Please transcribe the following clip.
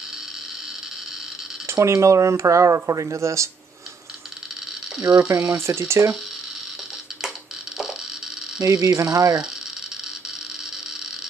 20 millirem per hour according to this. Europium 152, maybe even higher.